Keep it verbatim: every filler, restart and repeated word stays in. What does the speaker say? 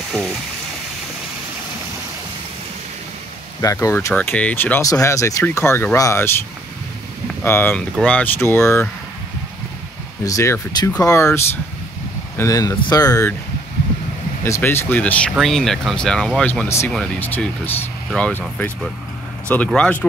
Pool. Back over to our cage. It also has a three-car garage. Um, the garage door is there for two cars, and then the third is basically the screen that comes down. I've always wanted to see one of these too, 'cause they're always on Facebook. So the garage door